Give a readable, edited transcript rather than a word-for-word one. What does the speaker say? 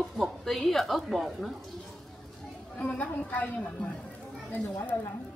Một tí ớt bột nữa. Nhưng mà nó không cay nha mọi người, nên đừng quá lo lắng.